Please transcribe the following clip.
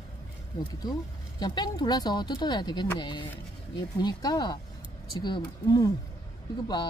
여기도 그냥 뺑 돌아서 뜯어야 되겠네. 얘 보니까 지금 어머 이거 봐.